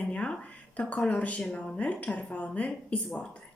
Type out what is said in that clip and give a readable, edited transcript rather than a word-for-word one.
To kolor zielony, czerwony i złoty.